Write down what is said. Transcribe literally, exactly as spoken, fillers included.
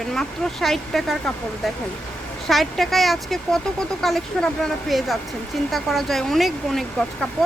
মাত্র ষাট টাকার কাপড় দেখেন, ষাট টাকায় আজকে কত কত কালেকশন আপনারা পেয়ে যাচ্ছেন, চিন্তা করা যায়। অনেক অনেক গজ কাপড়।